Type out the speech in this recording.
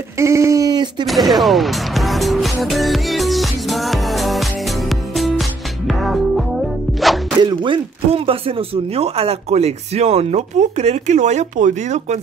Este video. El buen Pumba se nos unió a la colección. No puedo creer que lo haya podido conseguir.